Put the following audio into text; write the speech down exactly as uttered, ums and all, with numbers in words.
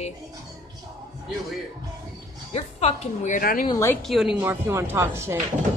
You're weird. You're fucking weird. I don't even like you anymore if you want to talk shit.